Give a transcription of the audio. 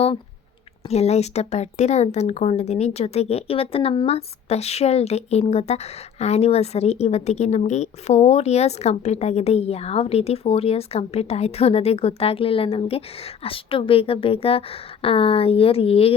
ಎಲ್ಲ ಇಷ್ಟಪಡ್ತೀರಾ ಅಂತ ಅಂದ್ಕೊಂಡಿದ್ದೀನಿ. ಜೊತೆಗೆ ಇವತ್ತು ನಮ್ಮ ಸ್ಪೆಷಲ್ ಡೇ ಏನು ಗೊತ್ತಾ? ಆ್ಯನಿವರ್ಸರಿ. ಇವತ್ತಿಗೆ ನಮಗೆ 4 ಇಯರ್ಸ್ ಕಂಪ್ಲೀಟ್ ಆಗಿದೆ. ಯಾವ ರೀತಿ 4 ಇಯರ್ಸ್ ಕಂಪ್ಲೀಟ್ ಆಯಿತು ಅನ್ನೋದೇ ಗೊತ್ತಾಗಲಿಲ್ಲ ನಮಗೆ. ಅಷ್ಟು ಬೇಗ ಬೇಗ ಇಯರ್ ಹೇಗೆ.